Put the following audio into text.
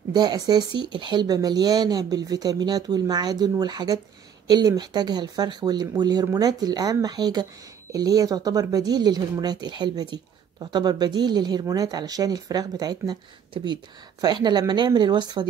ده أساسي. الحلبة مليانة بالفيتامينات والمعادن والحاجات اللي محتاجها الفرخ والهرمونات، الأهم حاجة اللي هي تعتبر بديل للهرمونات. الحلبة دي تعتبر بديل للهرمونات علشان الفراخ بتاعتنا تبيض. فإحنا لما نعمل الوصفة دي.